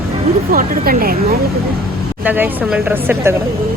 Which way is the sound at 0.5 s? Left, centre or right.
Right.